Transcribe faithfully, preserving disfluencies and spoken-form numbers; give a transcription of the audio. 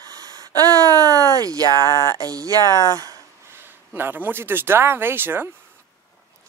Uh, ja en ja. Nou, dan moet hij dus daar wezen.